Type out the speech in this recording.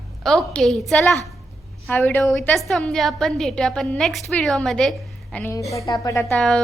Okay, चला, हा video इथंच थांबूया आपण. भेटूया आपण नेक्स्ट व्हिडिओमध्ये. आणि पटापट आता.